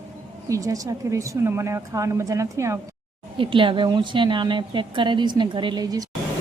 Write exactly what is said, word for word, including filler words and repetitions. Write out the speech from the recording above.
Pizza ચાખી રહી છું ને મને હવે ખાવાની મજા નથી આવતી, એટલે હવે હું છે ને આને પેક કરાવી દઈશ ને ઘરે લઈ જઈશ.